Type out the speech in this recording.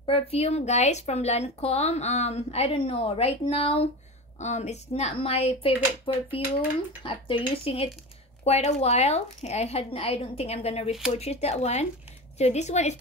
Perfume, guys, from Lancome. I don't know. Right now, it's not my favorite perfume. After using it quite a while, I don't think I'm gonna repurchase that one. So this one is